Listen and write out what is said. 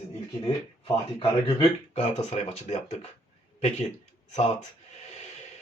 İlkini Fatih Karagümrük Galatasaray maçında yaptık. Peki saat.